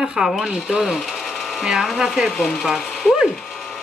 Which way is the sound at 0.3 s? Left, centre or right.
Centre.